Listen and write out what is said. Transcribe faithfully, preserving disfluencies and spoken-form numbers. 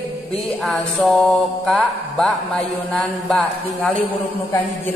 Bi asoka ba mayunan ba, tingali huruf nu kahiji.